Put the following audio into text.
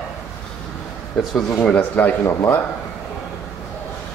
Jetzt versuchen wir das gleiche nochmal.